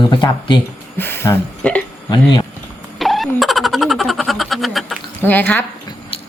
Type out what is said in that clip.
มือไปจับดิ นั่น มันเหนียว อืมตักของกินเลย ไงครับ